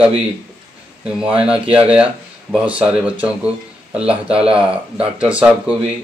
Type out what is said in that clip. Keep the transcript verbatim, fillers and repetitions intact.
का भी मुआयना किया गया बहुत सारे बच्चों को। अल्लाह ताला डॉक्टर साहब को भी।